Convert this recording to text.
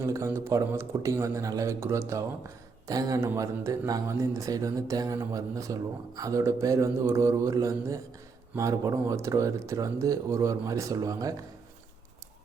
வந்து போடும்போது குட்டிங்க வந்து நல்லாவே க்ரோத் ஆகும். தேங்காய் எண்ணெய் மருந்து நாங்கள் வந்து இந்த சைடு வந்து தேங்காய் எண்ணெய் மருந்துன்னு சொல்லுவோம். அதோடய பேர் வந்து ஒரு ஒரு ஊரில் வந்து மாறுபடும். ஒருத்தர் ஒருத்தர் வந்து ஒரு ஒரு மாதிரி சொல்லுவாங்க.